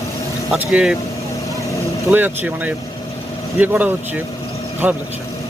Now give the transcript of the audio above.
আজকে চলে যাচ্ছে, মানে ইয়ে করা হচ্ছে, খারাপ লাগছে।